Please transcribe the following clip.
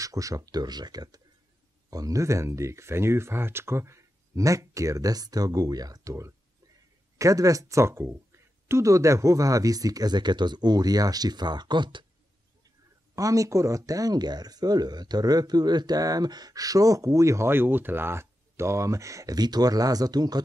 Mocskosabb törzseket. A növendék fenyőfácska megkérdezte a gólyától. Kedves Cakó, tudod-e, hová viszik ezeket az óriási fákat? Amikor a tenger fölött röpültem, sok új hajót láttam, vitorlázatunkat.